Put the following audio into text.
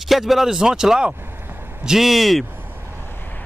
Que é de Belo Horizonte lá, ó. De.